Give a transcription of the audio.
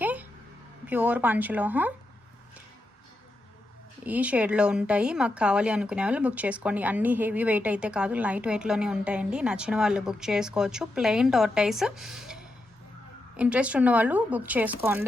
Pure పంచలోహం ఈ షేడ్లో ఉంటాయి. మాకు కావాలి అనుకునే వాళ్ళు బుక్ చేసుకోండి. అన్నీ హెవీ వెయిట్ అయితే కాదు, లైట్ వెయిట్లోనే ఉంటాయండి. నచ్చిన వాళ్ళు బుక్ చేసుకోవచ్చు. Plain tortoise interest ఉన్న వాళ్ళు బుక్ చేసుకోండి.